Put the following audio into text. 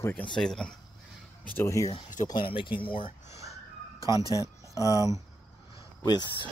Quick and say that I'm still here. I still plan on making more content with.